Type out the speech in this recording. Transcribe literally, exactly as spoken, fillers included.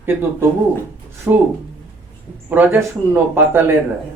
কিন্তু তবু সু প্রজাশূন্য পাতালের।